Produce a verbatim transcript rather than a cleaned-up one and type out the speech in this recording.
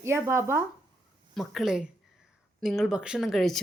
യാ ബാബ. മക്കളെ, നിങ്ങൾ ഭക്ഷണം കഴിച്ചോ?